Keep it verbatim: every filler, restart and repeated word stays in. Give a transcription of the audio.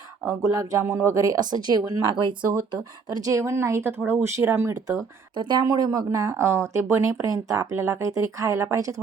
गुलाबजामुन वगैरे असं जेवण मागवायचं होतं. तर जेवण नाही तर थोडं उशिरा मिळतं, तर त्यामुळे मग ना ते बनेपर्यंत आपल्याला काहीतरी खायला पाहिजे.